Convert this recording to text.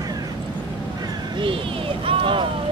一、二。